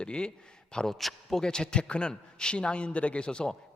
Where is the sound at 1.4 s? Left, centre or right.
Centre.